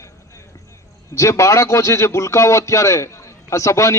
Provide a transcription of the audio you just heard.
જે બાળકો છે, જે ભૂલકાઓ અત્યારે આ સભાની